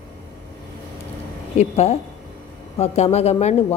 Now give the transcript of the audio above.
இப்போ கமகமன்னு.